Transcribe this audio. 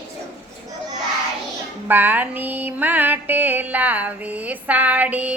બાની માટે લાવે સાડી.